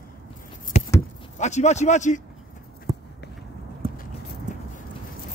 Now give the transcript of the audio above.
Vaci, vaci, vaci!